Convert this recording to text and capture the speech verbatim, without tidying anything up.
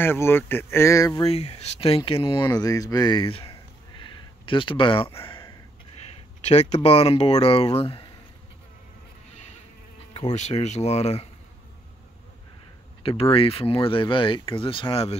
I have looked at every stinking one of these bees, just about. Check the bottom board over. Of course, there's a lot of debris from where they've ate, 'cause this hive is